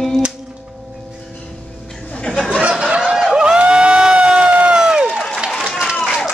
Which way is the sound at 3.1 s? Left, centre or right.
Centre.